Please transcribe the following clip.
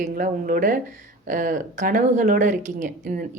ஓகேங்களா? உங்களோட கனவுகளோடு இருக்கீங்க.